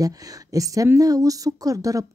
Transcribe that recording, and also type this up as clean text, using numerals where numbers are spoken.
السمنة والسكر ضرب.